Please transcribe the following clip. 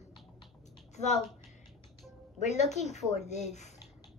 So we're looking for this.